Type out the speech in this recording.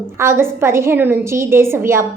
August 15 నుంచి దేశవ్యాప్తంగా.